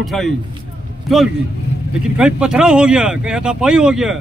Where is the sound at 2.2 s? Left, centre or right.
Centre.